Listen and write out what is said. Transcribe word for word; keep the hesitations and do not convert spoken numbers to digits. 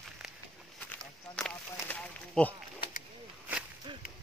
Oh.